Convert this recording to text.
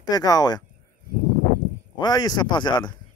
Pegar, olha. Olha isso, rapaziada.